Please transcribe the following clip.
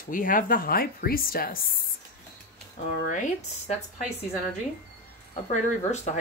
We have the High Priestess. All right, that's Pisces energy. Upright or reverse the High